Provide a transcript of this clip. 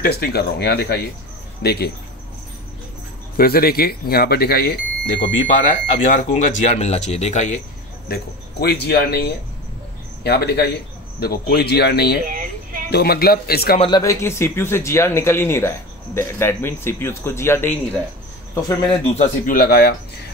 Testing कर रहा हूँ। यहाँ दिखाइए, देखिए फिर से देखिए, यहाँ पर दिखाइए, देखो बीप आ रहा है। अब यहाँ रखूंगा जीआर मिलना चाहिए, दिखाइए, देखो कोई जीआर नहीं है। यहाँ पे दिखाइए, देखो कोई जीआर नहीं है। तो मतलब इसका मतलब है कि सीपीयू से जीआर निकल ही नहीं रहा है, that mean CPU उसको जीआर दे ही नहीं रहा है। तो फिर मैंने दूसरा सीपीयू लगाया।